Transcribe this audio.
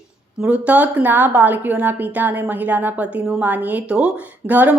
મૃતકના બાળકીઓના પિતા અને મહિલાના પતિનું માનીએ તો ઘર.